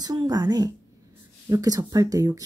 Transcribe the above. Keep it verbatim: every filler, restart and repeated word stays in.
순간에 이렇게 접할 때 이.